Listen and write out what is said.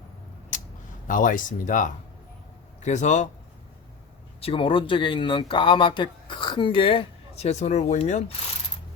나와 있습니다. 그래서 지금 오른쪽에 있는 까맣게 큰 게 제 손을 보이면.